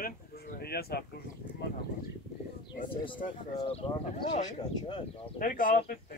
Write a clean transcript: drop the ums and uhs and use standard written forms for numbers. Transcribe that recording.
Իրաց բուժման համար։ Բայց այստեղ բանը բժիշկ է, չէ՞։ Տեր Կարապետն է։